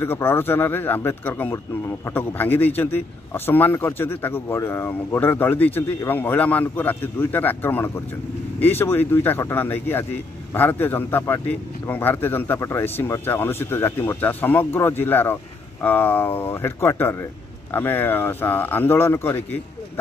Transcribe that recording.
ପ୍ରରୋଚନାରେ ଆମ୍ବେଦକରଙ୍କ ଫଟୋକୁ ଭାଙ୍ଗି ଦେଇଛନ୍ତି, ଅସମ୍ମାନ କରିଛନ୍ତି, ତାକୁ ଗୋଡ଼ରେ ଦଳି ଦେଇଛନ୍ତି ଏବଂ ମହିଳାମାନଙ୍କୁ ରାତି 2ଟାରେ ଆକ୍ରମଣ କରିଛନ୍ତି। ଏଇସବୁ ଏଇ ଦୁଇଟା ଘଟଣା ନେଇକି ଆଜି ଭାରତୀୟ ଜନତା ପାର୍ଟି ଏବଂ ଭାରତୀୟ ଜନତା ପାର୍ଟିର ଏସସି ମୋର୍ଚ୍ଚା, ଅନୁସୂଚିତ ଜାତି ମୋର୍ଚ୍ଚା ସମଗ୍ର ଜିଲ୍ଲାର ହେଡ଼କ୍ୱାର୍ଟରରେ ଆମେ ଆନ୍ଦୋଳନ କରିକି।